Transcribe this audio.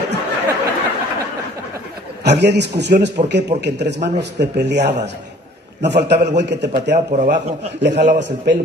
Había discusiones, ¿por qué? Porque entre hermanos te peleabas, güey. No faltaba el güey que te pateaba por abajo, le jalabas el pelo.